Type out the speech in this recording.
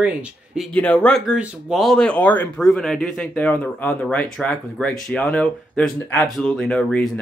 You know, Rutgers, while they are improving, I do think they are on the right track with Greg Schiano. There's absolutely no reason